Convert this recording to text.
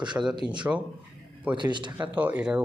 21,335 টাকা। তো এটার।